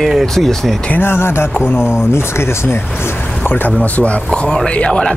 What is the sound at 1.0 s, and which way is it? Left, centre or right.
Speech, left.